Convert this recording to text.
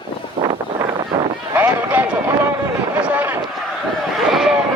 மாடு விட்டாச்சு. புல்லாங்குடி பூசாரி.